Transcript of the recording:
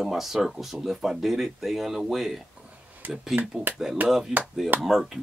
In my circle, so if I did it, they unaware. The people that love you, they'll murk you.